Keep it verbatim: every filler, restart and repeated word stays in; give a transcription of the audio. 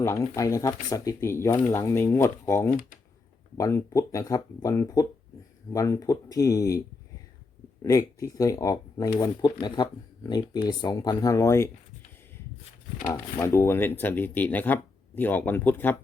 หลังไปนะครับ สถิติย้อนหลังในงวดของ วันพุธนะครับ วันพุธ วันพุธที่ เลขที่เคยออกในวันพุธนะครับ ในปี สองพันห้าร้อย อ่ามาดูสถิตินะครับ ที่ออกวันพุธครับ